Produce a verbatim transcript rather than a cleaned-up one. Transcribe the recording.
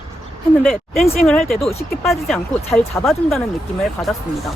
했는데 댄싱을 할 때도 쉽게 빠지지 않고 잘 잡아준다는 느낌을 받았습니다.